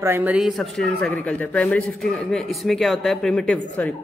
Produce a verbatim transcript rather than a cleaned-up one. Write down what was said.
Primary subsistence agriculture. Primary subsistence में इसमें क्या होता है, प्रिमिटिव सॉरी।